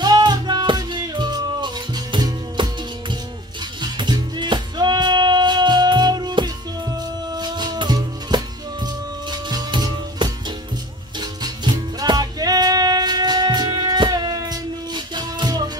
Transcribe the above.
Cordão de ouro, besouro, besouro, besouro. Pra quem nunca ouviu.